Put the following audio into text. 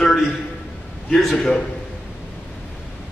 30 years ago.